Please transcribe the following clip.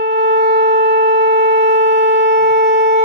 (no speech)